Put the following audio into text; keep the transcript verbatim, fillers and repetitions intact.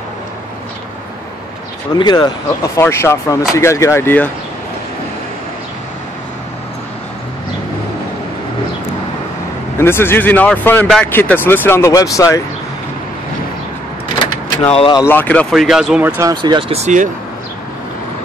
So let me get a, a, a far shot from it so you guys get an idea. And this is using our front and back kit that's listed on the website. And I'll uh, lock it up for you guys one more time so you guys can see it.